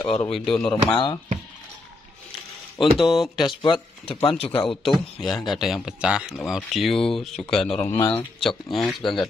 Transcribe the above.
Power window normal. Untuk dashboard depan juga utuh ya, nggak ada yang pecah. Untuk audio juga normal, joknya juga nggak.